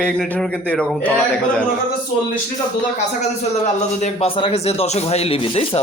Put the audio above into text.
প্রেগনেন্টেরও কিন্তু এরকম তলা দেখা যায় না। মনে করেন 40 লিটার দুধের কাছাকাছি চলে যাবে, আল্লাহ যদি এক বাচ্চা রাখে, যে দর্শক ভাই লিবি, দেখছ?